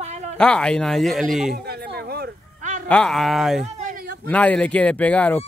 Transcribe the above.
Ay, Nayeli. Ay, nadie le quiere pegar.